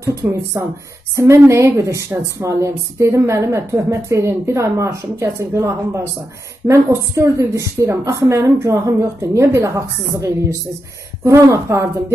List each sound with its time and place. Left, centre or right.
0.0 s a woman's voice: right
11.2 s a woman's voice: right